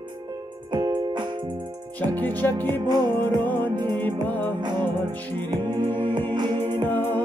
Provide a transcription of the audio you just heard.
چکی چکی بارانی بهار شیرین.